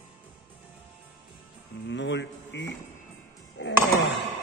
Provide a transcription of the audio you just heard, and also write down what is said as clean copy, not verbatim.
0 и...